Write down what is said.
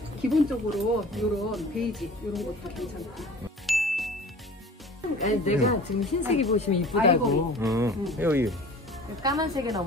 기본적으로 이런 베이지 이런 것도 괜찮고. 아니, 내가 지금 흰색이 보시면 이쁘다고. 여기. 까만색이 너무.